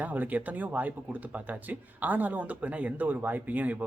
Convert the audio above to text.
அவளுக்கு எத்தனையோ வாய்ப்பு கொடுத்து பார்த்தாச்சு. ஆனாலும் வந்து பார்த்தீங்கன்னா எந்த ஒரு வாய்ப்பையும் இவ